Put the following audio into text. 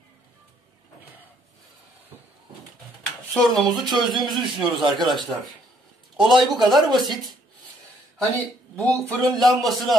Sorunumuzu çözdüğümüzü düşünüyoruz arkadaşlar. Olay bu kadar basit. Hani bu fırın lambasına